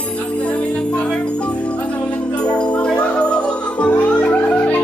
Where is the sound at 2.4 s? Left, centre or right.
Left.